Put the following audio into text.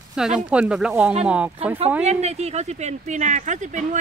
หน่อยต้องพ่นแบบละอองหมอก คันเขาเปลี่ยนได้ที่เขาสิเป็นปีหน้าเขาสิเป็นหน่วย